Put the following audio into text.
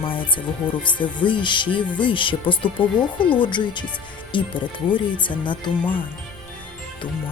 Підіймається вгору все вище і вище, поступово охолоджуючись, і перетворюється на туман. Туман.